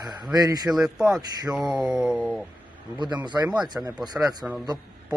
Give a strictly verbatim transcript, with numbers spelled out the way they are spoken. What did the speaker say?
Вирішили так, що будемо займатися непосередньо до.